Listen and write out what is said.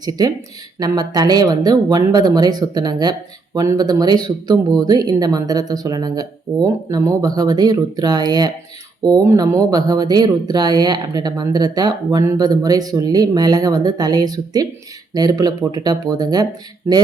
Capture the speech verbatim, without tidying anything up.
வச்சுட்டு நம்ம தலையை வந்து ஒன்பது முறை சுற்றணுங்க. ஒன்பது முறை சுற்றும் போது இந்த மந்திரத்தை சொல்லணுங்க. ஓம் நமோ பகவதே ருத்ராய, ஓம் நமோ பகவதே ருத்ராய அப்படின்ற மந்திரத்தை ஒன்பது முறை சொல்லி மிளகை வந்து தலையை சுற்றி நெருப்பில் போட்டுட்டா போதுங்க.